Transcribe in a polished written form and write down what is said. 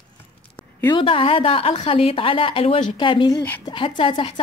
يوضع هذا الخليط على الوجه كامل حتى تحت.